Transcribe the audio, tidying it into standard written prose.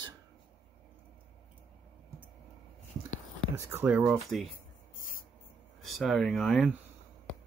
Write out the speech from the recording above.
Let's clear off the soldering iron.